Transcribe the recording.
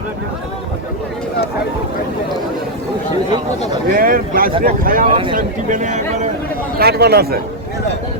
এর বাসে খাওয়া শান্তি বেনে একবারে কাঠ বানাছে।